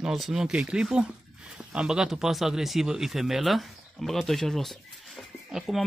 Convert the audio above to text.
O să nu închei clipul. Am băgat-o pe asta agresivă, e femelă. Am băgat-o aici jos. Acum.